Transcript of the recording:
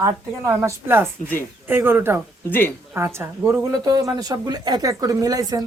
8 থেকে 9 মাস প্লাস। জি। এই গরুটাও? জি। আচ্ছা, গরুগুলো তো মানে সবগুলো এক এক করে মিলাইছেন।